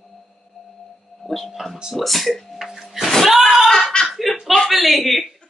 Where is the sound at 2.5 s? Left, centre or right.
Centre.